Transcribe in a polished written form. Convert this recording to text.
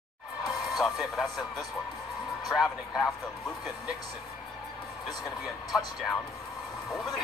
Tough hit, but that's this one. Travnik pass to Luca Nixon. This is going to be a touchdown over the